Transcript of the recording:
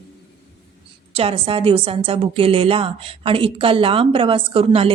4-6 दिवसांचा भुकेलेला आणि इतका लांब प्रवास करून आलेला.